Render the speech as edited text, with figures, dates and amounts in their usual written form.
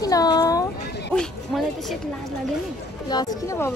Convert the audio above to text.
किन? उइ, मलाई त सेट लाज लाग्यो नि। लाज किन?